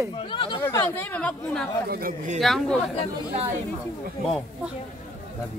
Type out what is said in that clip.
Yango. Bon.